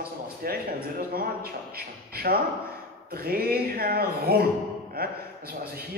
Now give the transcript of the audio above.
Aus der Richtung, dann seht ihr das nochmal. Cha, cha, cha, dreh herum. Ja, das war also hier.